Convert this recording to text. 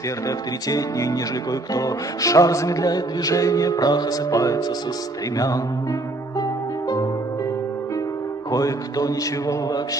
Эксперты авторитетнее, нежели кое-кто. Шар замедляет движение, прах осыпается со стремян. Кое-кто ничего вообще.